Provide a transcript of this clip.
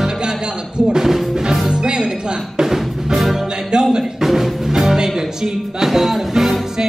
I got a dollar quarter. Just ran with the clock. Don't let nobody make it cheap. I got a feeling.